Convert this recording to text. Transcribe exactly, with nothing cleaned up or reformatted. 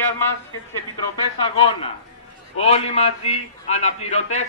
Μας και τις επιτροπές αγώνα. Όλοι μαζί, αναπληρωτές.